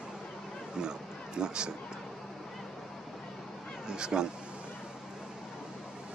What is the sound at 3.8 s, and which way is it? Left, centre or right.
Speech, centre.